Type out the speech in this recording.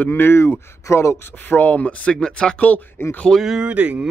The new products from Cygnet Tackle, including